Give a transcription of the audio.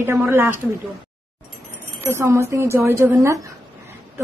ଏଇଟା ମୋର last video. ତ ସମସ୍ତଙ୍କୁ ଜୟ ଜଗନ୍ନାଥ।